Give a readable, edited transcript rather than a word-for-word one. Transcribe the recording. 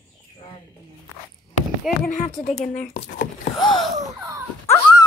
Try it again. You're gonna have to dig in there.